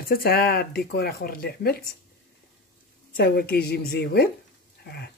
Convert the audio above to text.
ها الديكور آخر اللي عملت حتى هو كيجي مزيون. ها.